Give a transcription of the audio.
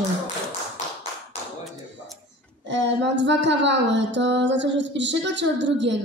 Mam dwa kawały, to zacząć od pierwszego czy od drugiego?